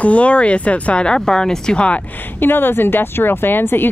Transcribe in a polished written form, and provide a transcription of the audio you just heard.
Glorious outside. Our barn is too hot. You know those industrial fans that you